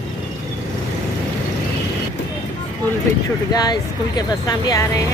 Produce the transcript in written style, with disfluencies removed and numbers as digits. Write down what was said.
School भी छूट गया, स्कूल के बसा भी आ रहे हैं।